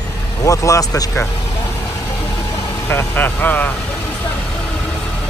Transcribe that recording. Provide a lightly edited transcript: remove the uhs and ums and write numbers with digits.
Вот ласточка. Ха-ха-ха.